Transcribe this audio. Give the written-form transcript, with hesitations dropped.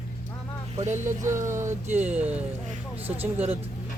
पडेलच ते सचिन करत.